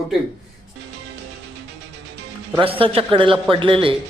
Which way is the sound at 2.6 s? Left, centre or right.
Right.